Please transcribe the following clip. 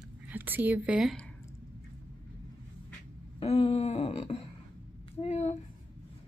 A TV. Yeah.